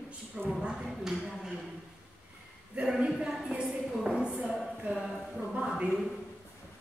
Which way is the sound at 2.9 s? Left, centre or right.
Centre.